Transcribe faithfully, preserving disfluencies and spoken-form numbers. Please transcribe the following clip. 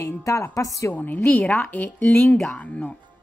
La passione, l'ira e l'inganno.